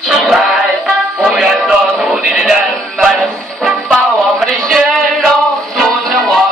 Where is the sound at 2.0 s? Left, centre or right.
Centre.